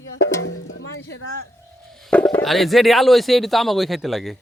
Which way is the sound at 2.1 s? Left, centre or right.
Left.